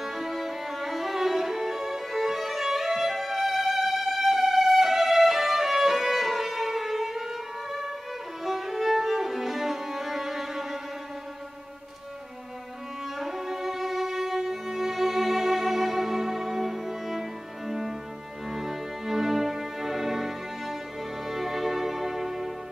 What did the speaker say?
(no speech)